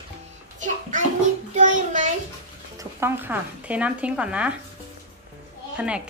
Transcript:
ใช้อันนี้ด้วยไหม ถูกต้องค่ะ เทน้ำทิ้งก่อนนะ แผนก